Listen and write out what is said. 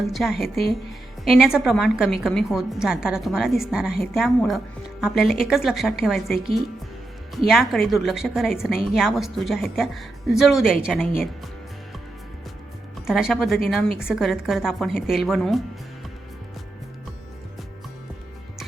जे आहे ते येण्याचं प्रमाण कमी कमी होत जाताना तुम्हाला दिसणार आहे. त्यामुळं आपल्याला एकच लक्षात ठेवायचं आहे की याकडे दुर्लक्ष करायचं नाही, या वस्तू ज्या आहेत त्या जळू द्यायच्या नाही आहेत. तर अशा पद्धतीनं मिक्स करत करत आपण हे तेल बनवू.